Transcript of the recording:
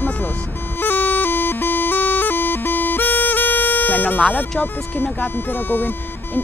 Wir's lassen. Mein normaler Job ist Kindergartenpädagogin in